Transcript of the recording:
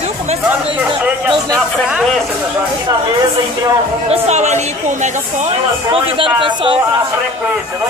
Começando ainda a movimentar. O pessoal ali com o megafone, convidando o pessoal para.